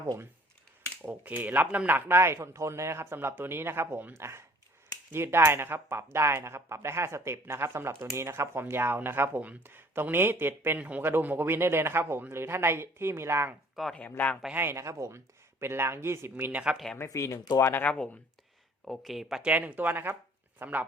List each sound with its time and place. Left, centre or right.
1.0 s speech: right
10.8 s speech: right
13.8 s speech: centre
14.5 s speech: right
14.8 s speech: right
16.7 s speech: centre
17.1 s speech: left
17.6 s speech: left
17.8 s speech: centre
18.9 s speech: centre
19.4 s speech: centre